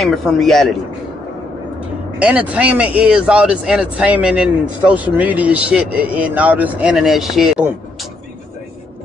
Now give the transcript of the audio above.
From reality. Entertainment is all this entertainment and social media shit and all this internet shit. Boom.